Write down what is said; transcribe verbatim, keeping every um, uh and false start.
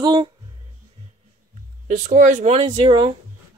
The score is one and zero.